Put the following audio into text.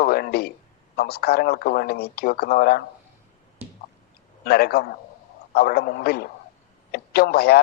വേണ്ടി, നമസ്കാരങ്ങൾക്ക് വേണ്ടി നീക്കിവെക്കുന്നവരാണ്. നരകം അവരുടെ മുമ്പിൽ ഏറ്റവും ഭയാനകമായ.